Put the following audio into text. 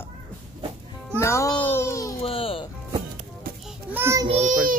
No. Mommy.